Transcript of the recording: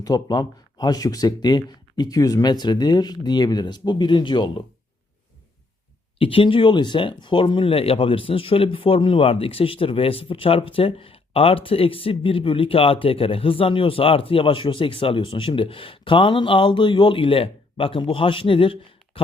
Toplam H yüksekliği 200 metredir diyebiliriz. Bu birinci yoldu. İkinci yol ise formülle yapabilirsiniz. Şöyle bir formül vardı. X eşittir V0 çarpı T artı eksi 1 bölü 2 AT kare. Hızlanıyorsa artı, yavaşlıyorsa eksi alıyorsun. Şimdi K'nın aldığı yol ile bakın bu H nedir?